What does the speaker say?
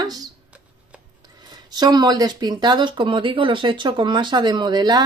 Son moldes pintados, como digo, los he hecho con masa de modelar.